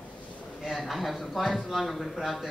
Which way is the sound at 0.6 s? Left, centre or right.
Centre.